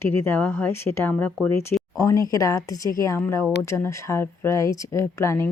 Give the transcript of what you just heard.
দেওয়া হয়, সেটা আমরা করেছি। অনেক রাত জেগে আমরা ওর জন্য সারপ্রাইজ প্ল্যানিং।